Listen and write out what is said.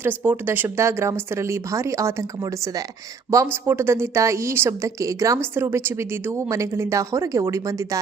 ಸ್ಫೋಟದ ಶಬ್ದ ಗ್ರಾಮಸ್ಥರಲ್ಲಿ ಭಾರೀ ಆತಂಕ ಮೂಡಿಸಿದೆ. ಬಾಂಬ್ ಸ್ಫೋಟದಂತಿದ್ದ ಈ ಶಬ್ದಕ್ಕೆ ಗ್ರಾಮಸ್ಥರು ಬೆಚ್ಚಿಬಿದ್ದಿದ್ದು ಮನೆಗಳಿಂದ ಹೊರಗೆ ಓಡಿ ಬಂದಿದ್ದಾರೆ.